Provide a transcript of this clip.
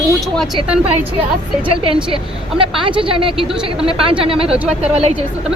હું છું, આ ચેતનભાઈ છે, આ સેજલબેન છે. અમને 5 જણને કીધું છે કે તમને 5 જણને અમે રજૂઆત કરવા લઈ જઈશું. તમે.